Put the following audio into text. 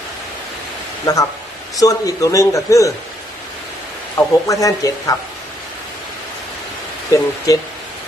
นะครับ ส่วนอีกตัวหนึ่งก็คือ เอา6มาแทน7ครับ เป็น7